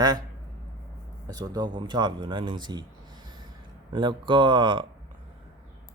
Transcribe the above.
แต่ส่วนตัวผมชอบอยู่นะ14แล้วก็